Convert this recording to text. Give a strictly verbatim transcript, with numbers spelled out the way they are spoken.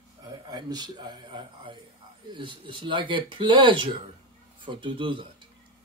I, I'm, I, I, I, it's, it's like a pleasure for to do that.